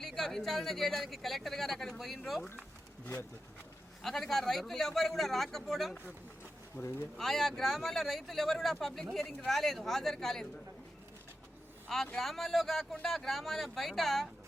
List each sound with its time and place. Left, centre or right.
0.0 s speech: centre
4.0 s speech: centre
6.8 s speech: left
7.2 s speech: centre
12.1 s speech: centre